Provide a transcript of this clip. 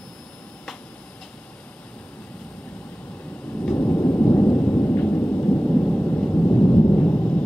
(no speech)